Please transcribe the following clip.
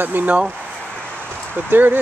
Let me know. But there it is.